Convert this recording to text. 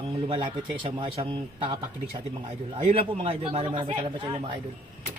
Lumalapit sa isang tagapakinig sa ating mga idol. Ayun lang po mga idol. Maraming maraming salamat sa inyo mga idol.